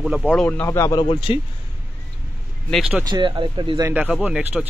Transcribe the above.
বড় ওড়না হবে, আবারও বলছি। নেক্সট হচ্ছে আরেকটা ডিজাইন দেখাবো। নেক্সট হচ্ছে।